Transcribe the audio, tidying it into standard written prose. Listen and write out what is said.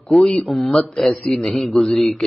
कोई उम्मत ऐसी नहीं गुजरी कि।